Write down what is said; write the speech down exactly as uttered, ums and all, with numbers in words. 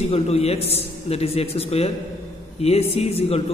Equal to x, that is x square, A C is equal to.